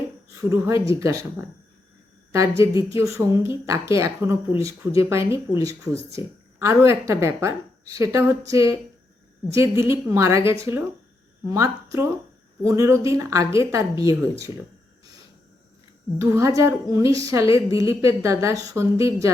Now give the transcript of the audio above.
শুরু হয় জিজ্ঞাসাবাদ। তার যে দ্বিতীয় সঙ্গী, তাকে এখনও পুলিশ খুঁজে পায়নি, পুলিশ খুঁজছে। আরও একটা ব্যাপার, সেটা হচ্ছে যে দিলীপ মারা গেছিল, মাত্র 15 দিন আগে তার বিয়ে হয়েছিল। 2019 সালে দিলীপের দাদা সন্দীপ।